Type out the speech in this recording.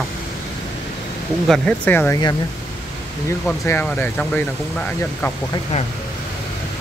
Cũng gần hết xe rồi anh em nhé. Những con xe mà để trong đây là cũng đã nhận cọc của khách hàng.